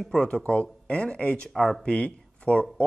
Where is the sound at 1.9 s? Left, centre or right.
Left.